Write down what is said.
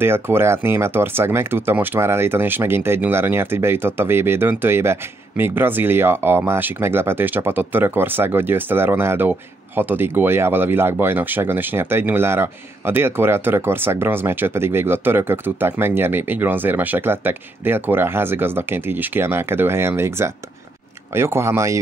Dél-Koreát Németország meg tudta most már állítani, és megint 1-0-ra nyert, így bejutott a VB döntőjébe, míg Brazília a másik meglepetés csapatot, Törökországot győzte le Ronaldo hatodik góljával a világbajnokságon, és nyert 1-0-ra. A Dél-Korea-Törökország bronzmeccset pedig végül a törökök tudták megnyerni, így bronzérmesek lettek, Dél-Korea házigazdaként így is kiemelkedő helyen végzett. A yokohamai